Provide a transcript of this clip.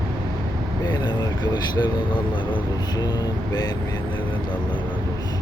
Beğenen arkadaşlardan Allah razı olsun. Beğenmeyenlerden de Allah razı olsun.